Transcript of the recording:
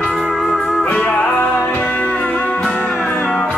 Way I am.